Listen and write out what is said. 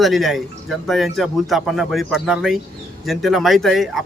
झालेली आहे. जनता यांच्या भूलतापांना बळी पडणार नाही. जनतेला माहीत आहे.